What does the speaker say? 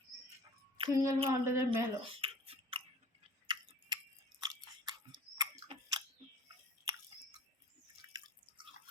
సింగిల్గా ఉండదే మేలు.